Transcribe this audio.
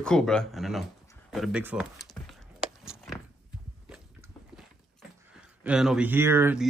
Cool, bro. I don't know. Got a big foot. And over here,